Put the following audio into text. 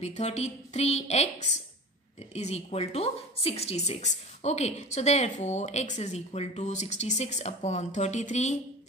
Be 33x is equal to 66. Okay, so therefore x is equal to 66 upon 33.